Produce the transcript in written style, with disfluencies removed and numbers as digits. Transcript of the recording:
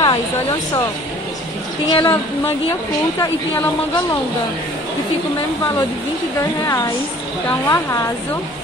Olha só. Tem ela manguinha curta e tem ela manga longa, que fica o mesmo valor de R$ 22. Tá um arraso.